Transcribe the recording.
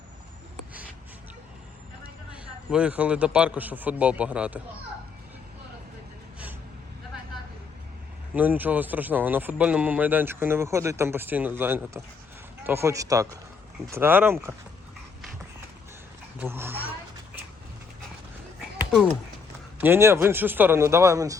Виїхали до парку, щоб в футбол пограти. Ну нічого страшного, на футбольному майданчику не виходить, там постійно зайнято. То хоч так. Да, Ромка? Ні-ні, в іншу сторону, давай в іншу.